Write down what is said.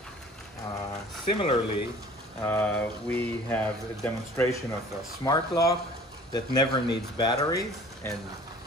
Similarly, we have a demonstration of a smart lock that never needs batteries and